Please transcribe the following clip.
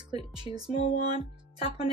Choose a small one, tap on